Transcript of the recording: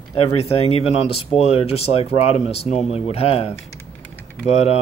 everything, even on the spoiler, just like Rodimus normally would have. But